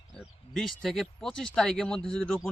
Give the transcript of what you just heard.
20 থেকে 25 তারিখের মধ্যে যদি রোপণ।